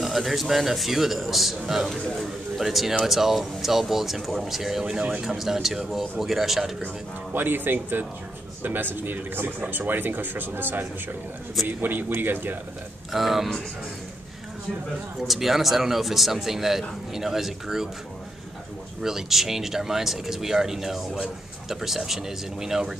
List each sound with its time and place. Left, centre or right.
0.0 s speech: centre
7.3 s speech: right
13.1 s speech: centre
15.2 s speech: centre
19.0 s speech: centre